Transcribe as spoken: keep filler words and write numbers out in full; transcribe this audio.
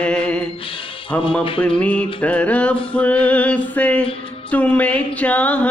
हम अपनी तरफ से तुम्हें चाह।